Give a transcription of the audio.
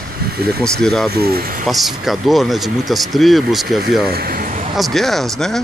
Ele é considerado pacificador, né, de muitas tribos que havia as guerras, né?